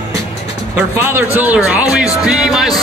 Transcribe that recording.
Her father told her, always be my